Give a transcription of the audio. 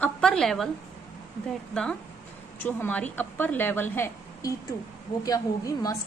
Upper level that the जो हमारी upper level है E2 वो क्या होगी, मस्ट।